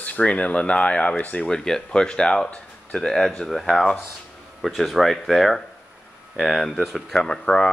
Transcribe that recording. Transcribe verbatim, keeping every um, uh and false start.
Screen and lanai obviously would get pushed out to the edge of the house, which is right there, and this would come across.